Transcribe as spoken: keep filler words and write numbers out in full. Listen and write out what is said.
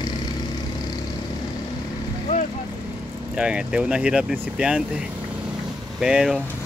Ya ven, esta es una gira principiante, pero